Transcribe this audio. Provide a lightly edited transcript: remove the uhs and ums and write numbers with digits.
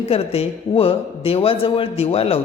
करते व देवाजवळ दिवा लावते.